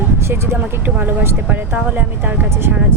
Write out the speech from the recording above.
সে যদি আমাকে একটু ভালোবাসতে পারে, তাহলে আমি তার কাছে সারা।